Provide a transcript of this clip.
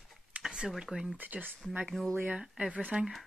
So we're going to just magnolia everything.